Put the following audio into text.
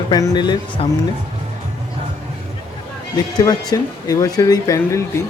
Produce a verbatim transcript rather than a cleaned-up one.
প্যান্ডেলের সামনে দেখতে পাচ্ছেন এবছর এই প্যান্ডেলটি।